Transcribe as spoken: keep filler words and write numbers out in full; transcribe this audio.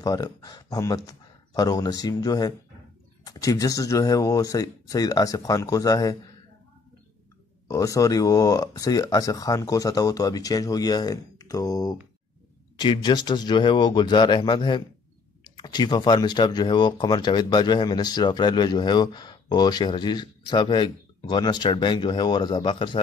मोहम्मद फ़ारूक नसीम जो है। Chief justice जो है वो सैयद आसिफ खान खोसा है, सॉरी वो सैयद आसिफ खान खोसा था, वो तो अभी चेंज हो गया है। तो चीफ जस्टिस जो है वो गुलजार अहमद है। Chief of army staff जो है वो कमर जावेद बाजवा है। Minister of railway जो है वो वो शेख रशीद साहब है। Governor state bank जो है वो रज़ा बाकर साहब।